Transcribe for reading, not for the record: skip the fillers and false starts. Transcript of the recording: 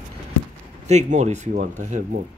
Take more if you want, I have more.